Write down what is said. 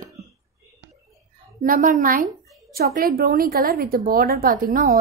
Number 9, chocolate brownie colour with border பார்த்தீங்கன்னா.